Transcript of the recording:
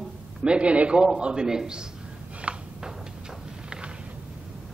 Make an echo of the names.